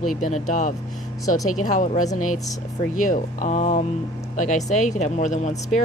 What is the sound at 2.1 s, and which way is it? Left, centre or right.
Speech, left.